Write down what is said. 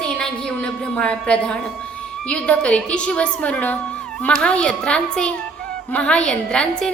सेना घेऊन प्रधान युद्ध करीती शिवस्मरण. महायंत्रांचे.